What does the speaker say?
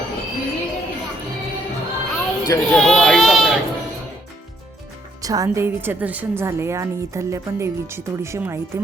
जय जय हो, आईचा. छान देवीचे दर्शन झाले आणि इथल्या पण देवीची थोडीशी माहिती.